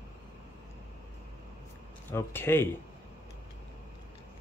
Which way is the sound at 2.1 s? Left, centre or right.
Centre.